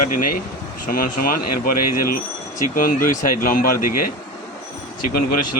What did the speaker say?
কাটি নেই, সমান সমান। এরপরে এই যে চিকন দুই সাইড লম্বার দিকে চিকন করে।